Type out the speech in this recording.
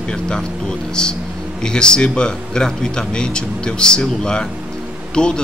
Apertar todas e receba gratuitamente no teu celular todas.